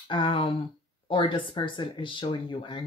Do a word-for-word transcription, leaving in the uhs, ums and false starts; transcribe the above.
Um, or this person is showing you anger.